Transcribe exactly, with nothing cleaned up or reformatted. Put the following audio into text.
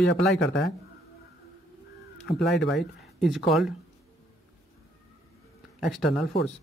Apply करता है, applied by it is called external force.